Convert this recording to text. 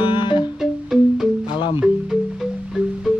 Alam.